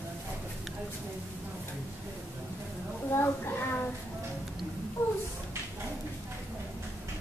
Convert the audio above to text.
Welke aap? Poes.